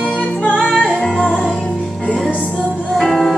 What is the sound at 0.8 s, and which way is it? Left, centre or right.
Music, centre.